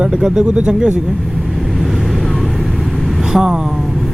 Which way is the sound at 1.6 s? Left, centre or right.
Centre.